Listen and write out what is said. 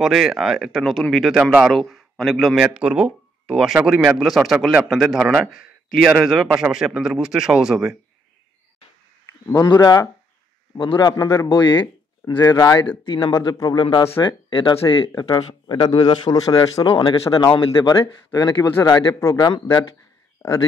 পরে একটা নতুন ভিডিওতে আমরা আরও অনেকগুলো ম্যাথ করব। তো আশা করি ম্যাথগুলো চর্চা করলে আপনাদের ধারণা ক্লিয়ার হয়ে যাবে, পাশাপাশি আপনাদের বুঝতে সহজ হবে। বন্ধুরা, আপনাদের বইয়ে যে রাইট 3 নম্বর যে প্রবলেমটা আছে, এটা আছে একটা, এটা 2016 সালে আসছিল, অনেকের সাথে নাও মিলতে পারে। তো এখানে কি বলছে, write a program that